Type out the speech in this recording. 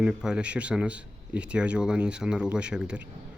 Paylaşırsanız ihtiyacı olan insanlara ulaşabilir.